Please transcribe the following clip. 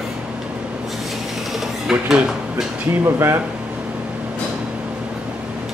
Which is the team event.